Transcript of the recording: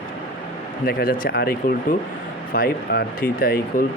দেখা যাচ্ছে আর equal to 5 R theta equal.